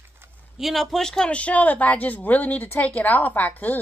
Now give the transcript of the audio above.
You know, push come to shove, if I just really need to take it off, I could.